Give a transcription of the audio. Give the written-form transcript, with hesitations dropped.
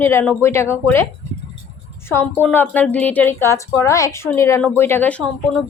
99 টাকা করে। সম্পূর্ণ আপনার গ্লিটারি কাজ করা, 199 টাকায় সম্পূর্ণ।